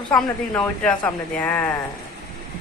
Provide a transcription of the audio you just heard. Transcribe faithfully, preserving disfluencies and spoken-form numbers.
সামনের দিক না, ওইটা সামনে দিয়ে, হ্যাঁ।